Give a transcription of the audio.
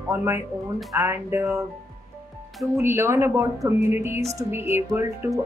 on my own and to learn about communities, to be able to